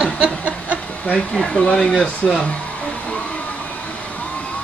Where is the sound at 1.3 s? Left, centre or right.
Left.